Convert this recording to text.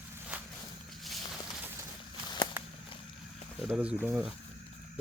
এটাতে ঝুলানো।